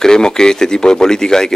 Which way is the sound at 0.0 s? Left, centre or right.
Centre.